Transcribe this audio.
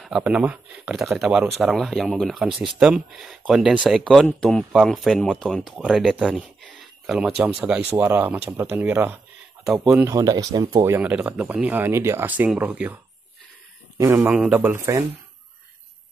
Apa nama, kereta-kereta baru sekarang lah yang menggunakan sistem kondenser aircon tumpang fan motor untuk radiator ni. Kalau macam Saga Iswara, macam Proton Wira ataupun Honda XM4 yang ada dekat depan ni, ini dia asing bro. Ini memang double fan.